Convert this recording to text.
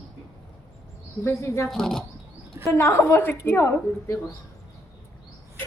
বেশি যখন না বসে কি হবে? উঠতে বস।